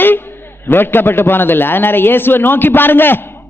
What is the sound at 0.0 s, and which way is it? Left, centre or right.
A man's voice, left.